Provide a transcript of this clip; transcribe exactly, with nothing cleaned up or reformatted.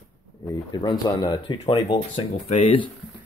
It runs on a two twenty volt single phase.